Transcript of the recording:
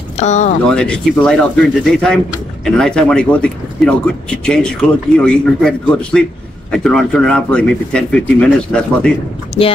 Oh. And I just keep the light off during the daytime, and the nighttime when I go to, you know, go to change the clothes, you get ready to go to sleep, I turn it on for like maybe 10, 15 minutes, and that's about it.